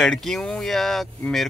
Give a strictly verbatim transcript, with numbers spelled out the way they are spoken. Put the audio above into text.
लड़की हूँ या मेरे।